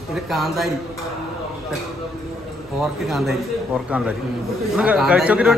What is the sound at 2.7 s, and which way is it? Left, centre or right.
A man's voice, centre.